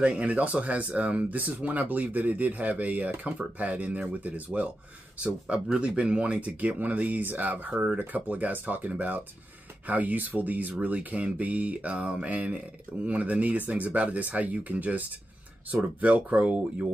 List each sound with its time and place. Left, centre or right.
0.0 s speech: right